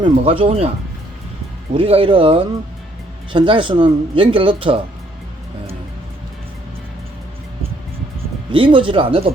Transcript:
뭐가 좋으냐? 우리가 이런 현장에서는 연결 너트, 리머지를 안 해도.